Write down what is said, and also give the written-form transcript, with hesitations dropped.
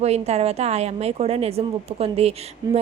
పోయిన తర్వాత ఆ అమ్మాయి కూడా నిజం ఒప్పుకుంది.